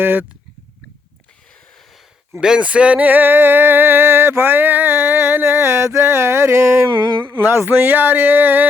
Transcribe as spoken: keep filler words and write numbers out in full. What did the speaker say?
Ben seni hep hayal ederim, nazlı yarim.